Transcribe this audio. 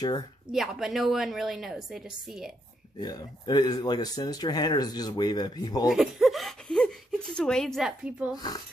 Yeah, but no one really knows. They just see it. Yeah. Is it like a sinister hand or does it just wave at people? It just waves at people.